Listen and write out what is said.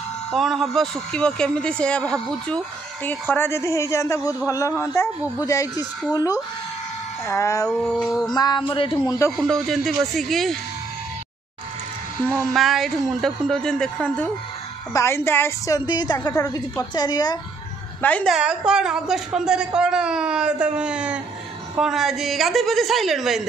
କ'ଣ ହେବ, ଶୁଖିବ କେମିତି ସେଇଆ ଭାବୁଛୁ। ଟିକେ ଖରା ଯଦି ହେଇଯାଆନ୍ତା ବହୁତ ଭଲ ହୁଅନ୍ତା। ବୁବୁ ଯାଇଛି ସ୍କୁଲ, ଆଉ ମା ଆମର ଏଠି ମୁଣ୍ଡ କୁଣ୍ଡଉଛନ୍ତି ବସିକି। ମୋ ମା ଏଇଠି ମୁଣ୍ଡ କୁଣ୍ଡଉଛନ୍ତି ଦେଖନ୍ତୁ। ବାଇନ୍ଦା ଆସିଛନ୍ତି, ତାଙ୍କଠାରୁ କିଛି ପଚାରିବା। ବାଇନ୍ଦା, ଆଉ କ'ଣ ଅଗଷ୍ଟ 15ରେ କ'ଣ ତମେ କ'ଣ ଆଜି ଗାଧୋଇ ପାଧୋଇ ସାରିଲେଣି ବାଇନ୍ଦା?